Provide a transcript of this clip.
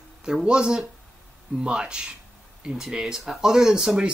There wasn't much in today's, other than somebody